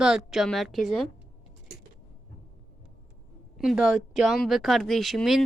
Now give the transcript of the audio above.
Dağıtacağım herkese. Dağıtacağım ve kardeşimin.